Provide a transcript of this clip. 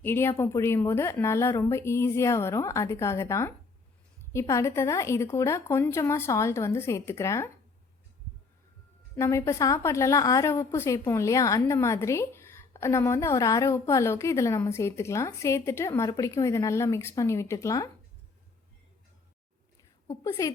இடியாப்பம் புழியும் போது நல்லா ரொம்ப ஈஸியாக வரும், அதுக்காக தான். இப்போ அடுத்ததாக இது கூட கொஞ்சமாக சால்ட் வந்து சேர்த்துக்கிறேன். நம்ம இப்போ சாப்பாட்டிலலாம் அரை உப்பு சேர்ப்போம் இல்லையா, அந்த மாதிரி நம்ம வந்து ஒரு அரை உப்பு அளவுக்கு இதில் நம்ம சேர்த்துக்கலாம். சேர்த்துட்டு மறுபடிக்கும் இதை நல்லா மிக்ஸ் பண்ணி விட்டுக்கலாம். உப்பு சேர்த்து.